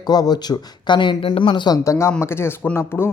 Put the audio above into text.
ఎక్కువ అవ్వచ్చు. కానీ ఏంటంటే మన సొంతంగా అమ్మకి చేసుకున్నప్పుడు.